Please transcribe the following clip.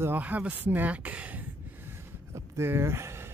So I'll have a snack up there.